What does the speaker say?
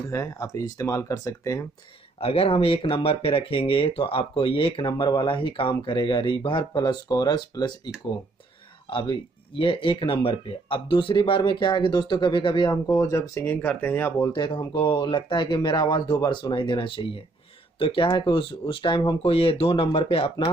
है, आप इस्तेमाल कर सकते हैं। अगर हम एक नंबर पे रखेंगे तो आपको ये एक नंबर वाला ही काम करेगा, reverb plus chorus plus echo. अब ये एक नंबर पे। अब दूसरी बार में क्या है कि दोस्तों कभी कभी हमको जब सिंगिंग करते हैं या बोलते हैं तो हमको लगता है कि मेरा आवाज़ दो बार सुनाई देना चाहिए। तो क्या है कि उस टाइम हमको ये 2 नंबर पे अपना।